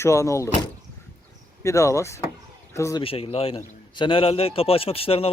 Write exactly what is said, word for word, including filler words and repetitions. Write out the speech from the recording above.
Şu an oldu. Bir daha bas. Hızlı bir şekilde, aynen. Sen herhalde kapı açma tuşlarına